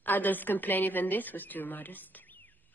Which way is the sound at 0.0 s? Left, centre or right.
Left.